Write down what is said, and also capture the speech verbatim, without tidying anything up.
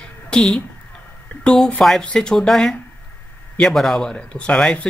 कि to five से छोटा है या बराबर है, तो फाइव से।